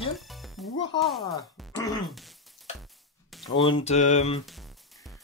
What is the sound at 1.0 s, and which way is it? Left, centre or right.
Speech, centre.